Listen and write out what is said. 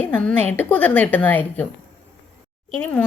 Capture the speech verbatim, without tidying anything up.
നന്നായിട്ട് കുതിർന്ന് കിട്ടുന്നതായിരിക്കും. ഇനി.